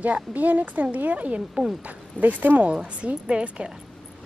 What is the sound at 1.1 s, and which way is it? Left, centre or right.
Speech, right.